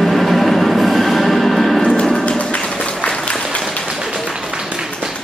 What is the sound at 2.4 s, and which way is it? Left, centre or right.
Music, left.